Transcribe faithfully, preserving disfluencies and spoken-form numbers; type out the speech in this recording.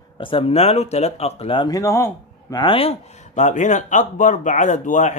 رسمنا له ثلاث أقلام هنا اهو معايا. طب هنا الأكبر بعدد واحد.